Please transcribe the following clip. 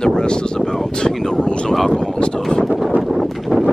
The rest is about, you know, rules, no alcohol and stuff.